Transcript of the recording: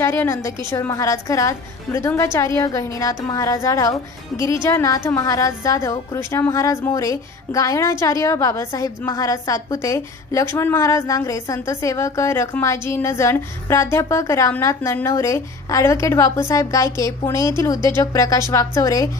नंदकिशोर महाराज खरात, मृदुंगाचार्य गहिनीनाथ महाराज आढाव, गिरिजानाथ महाराज जाधव, कृष्णा महाराज मोरे, गायनाचार्य बाबासाहेब महाराज सातपुते, लक्ष्मण महाराज नांगरे, संतसेवक रखमाजी नजन, प्राध्यापक रामनाथ नन्नवरे, ॲडव्होकेट बापूसाहेब गायके, पुणे येथील उद्योजक प्रकाश वाकचौरे.